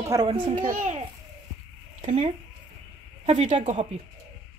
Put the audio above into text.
Avocado and some carrot. Come here. Have your dad go help you.